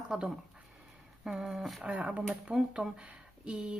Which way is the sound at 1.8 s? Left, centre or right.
Right.